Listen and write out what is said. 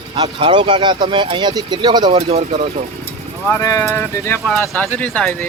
આ ખાડો કાકા, તમે અહીંયાથી કેટલી વખત અવર જવર કરો છો? અમારે ડેડિયાપાડા સાસરી થાય છે.